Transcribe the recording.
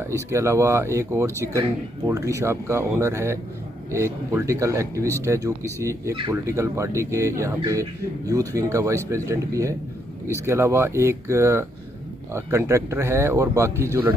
इसके अलावा एक और chicken poultry shop का ओनर है, एक पॉलिटिकल एक्टिविस्ट है जो किसी एक पॉलिटिकल पार्टी के यहाँ पे यूथ विंग का वाइस प्रेसिडेंट भी है। इसके अलावा एक कंट्रैक्टर है और बाकी जो लड़के।